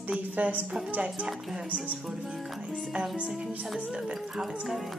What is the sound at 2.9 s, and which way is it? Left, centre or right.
Speech, right.